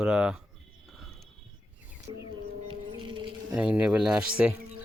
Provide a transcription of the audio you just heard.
ওরা এই লেভেলে আসছে।